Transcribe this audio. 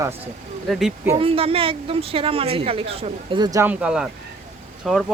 আসছে, এটা ডিপ। কম দামে একদম সেরা মানের কালেকশন। এই যে জাম কালার, সবার।